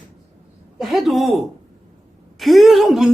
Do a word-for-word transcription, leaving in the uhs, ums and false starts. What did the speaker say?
해도 계속 문.